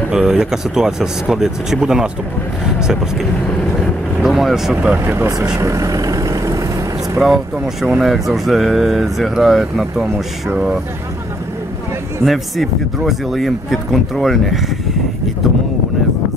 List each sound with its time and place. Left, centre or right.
0.1 s speech: centre
4.8 s speech: right
5.6 s vehicle: right
7.2 s speech: centre
12.3 s speech: centre